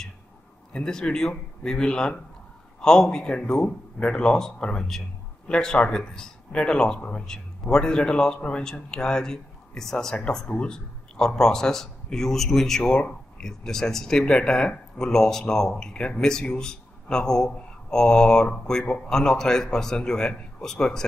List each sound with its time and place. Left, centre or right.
0.7 s speech: centre